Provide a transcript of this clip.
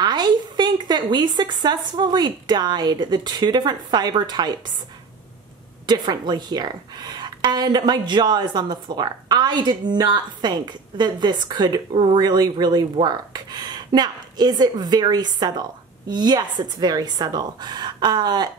I think that we successfully dyed the two different fiber types differently here. And my jaw is on the floor. I did not think that this could really, really work. Now, is it very subtle? Yes, it's very subtle.